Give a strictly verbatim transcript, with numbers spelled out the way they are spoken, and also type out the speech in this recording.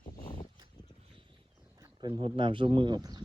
เพิ่นรดน้ำซุมื้อ